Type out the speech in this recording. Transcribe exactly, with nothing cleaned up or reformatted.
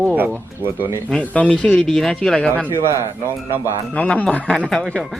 ครับวัวตัวนี้ นี่ต้องมีชื่อดีๆนะชื่ออะไรครับท่าน ชื่อว่าน้องน้ำหวาน น้องน้ำหวานนะครับผู้ชม